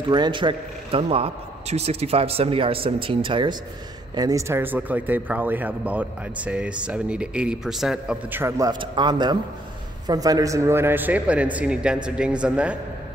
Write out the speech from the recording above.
Grandtrek Dunlop 265 70R17 tires. And these tires look like they probably have about, I'd say, 70 to 80% of the tread left on them. Front fender's in really nice shape. I didn't see any dents or dings on that.